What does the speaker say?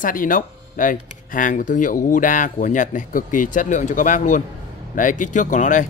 Sắt inox. Đây, hàng của thương hiệu Guda của Nhật này, cực kỳ chất lượng cho các bác luôn. Đấy, kích thước của nó đây.